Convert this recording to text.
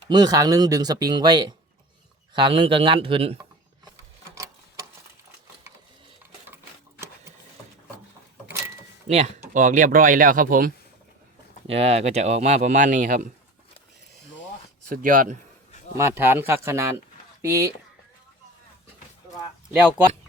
มือข้างหนึ่งดึงสปริงไว้ ข้างหนึ่งก็งัดขึ้น เนี่ย ออกเรียบร้อยแล้วครับผม ก็จะออกมาประมาณนี้ครับ สุดยอด มาตรฐานคักขนาด ปี แล้วก็